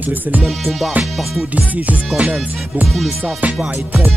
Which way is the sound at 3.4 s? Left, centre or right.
Right.